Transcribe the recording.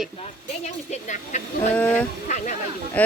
เด้ยังอยู่เสร็จนะ ข้างหน้ามาอยู่.